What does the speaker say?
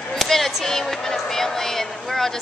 We've been a team, we've been a family, and we're all just